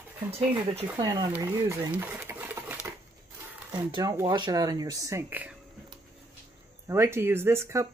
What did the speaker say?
Container that you plan on reusing, and don't wash it out in your sink. I like to use this cup.